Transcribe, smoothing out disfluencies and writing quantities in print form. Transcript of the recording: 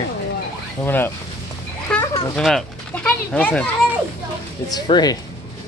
Open up. Open up. Open. It's free.